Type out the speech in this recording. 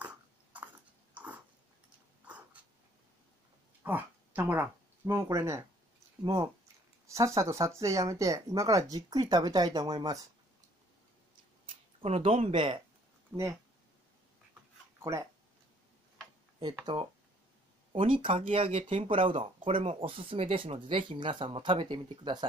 あ、たまらん。もうこれね、もう、さっさと撮影やめて、今からじっくり食べたいと思います。このどん兵衛、ね、これ、鬼かき揚げ天ぷらうどん。これもおすすめですので、ぜひ皆さんも食べてみてください。